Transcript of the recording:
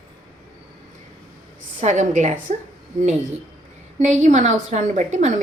సగం గ్లాసు నెయ్యి. నెయ్యి మన అవసరాన్ని బట్టి మనం.